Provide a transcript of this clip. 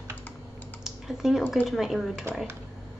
I think it will go to my inventory.